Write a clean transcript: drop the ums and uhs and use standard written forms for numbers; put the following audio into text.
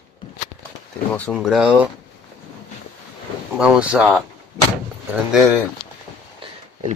Tenemos un grado. Vamos a prender el